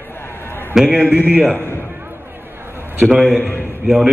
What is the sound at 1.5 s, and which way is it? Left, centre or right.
Speech, left.